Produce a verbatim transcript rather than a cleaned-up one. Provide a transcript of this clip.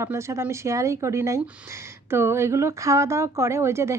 আপনার সাথে আমি শেয়ারই করি নাই। তো এগুলো খাওয়া দাওয়া করে ওই যে।